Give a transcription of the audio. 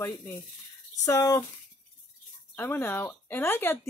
Bite me. So I went out and I got